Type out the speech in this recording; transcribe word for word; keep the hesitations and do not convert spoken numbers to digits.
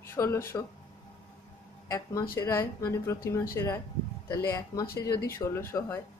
ষোলোশো। এক মাসের আয় মানে প্রতি মাসের আয়। তাহলে এক মাসে যদি ষোলোশো হয়।